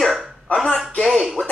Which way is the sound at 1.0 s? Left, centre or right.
Centre.